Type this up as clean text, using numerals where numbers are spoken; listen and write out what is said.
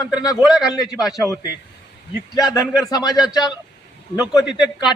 मंत्र्यांना गोळ्या घालण्याची भाषा होते. इथल्या धनगर समाजाच्या नको तिथे.